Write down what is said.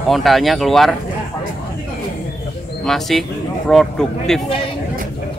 Ontelnya keluar, masih produktif.